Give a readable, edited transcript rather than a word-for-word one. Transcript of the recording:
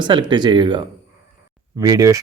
Select ചെയ്യുക. Video.